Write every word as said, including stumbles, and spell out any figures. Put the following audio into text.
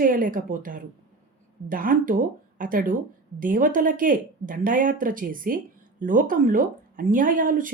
చేయలేకపోతారు. దాంతో అతడు దేవతలకే దండయాత్ర చేసి లోకంలో అన్యాయాలు.